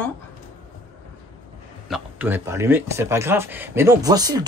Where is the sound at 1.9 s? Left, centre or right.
Centre.